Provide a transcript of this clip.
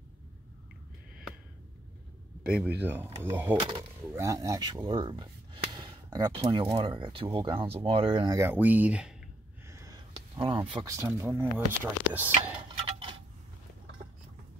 Baby, the whole actual herb. I got plenty of water. I got 2 whole gallons of water, and I got weed. Hold on, fuck, it's time. Let me strike this.